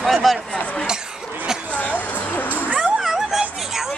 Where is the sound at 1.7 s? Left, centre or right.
Left.